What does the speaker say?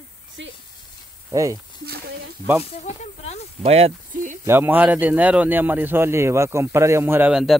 Sí. Ey. Vamos. Se fue temprano. Vaya, sí. Le vamos a dar el dinero ni a Marisol y va a comprar y vamos a ir a vender.